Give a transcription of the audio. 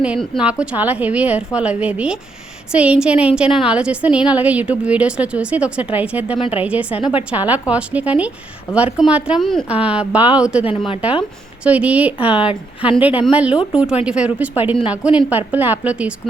నాకు చాలా heavy hair fall అయ్యేది. సో ఏం చేయనా ఏం చేయనా అని ఆలోచిస్తూ నేను అలాగే యూట్యూబ్ వీడియోస్లో చూసి ఇది ఒకసారి ట్రై చేద్దామని ట్రై చేశాను. బట్ చాలా కాస్ట్లీ, కానీ వర్క్ మాత్రం బాగా అవుతుంది అనమాట. సో ఇది 100 ml 225 rupees పడింది నాకు. నేను పర్పుల్ యాప్లో తీసుకున్నాను.